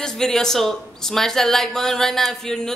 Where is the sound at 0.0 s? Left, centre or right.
Centre.